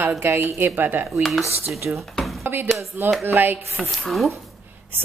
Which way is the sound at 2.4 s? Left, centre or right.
Right.